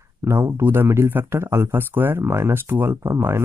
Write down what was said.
Now do the middle factor, alpha square minus 2 alpha minus.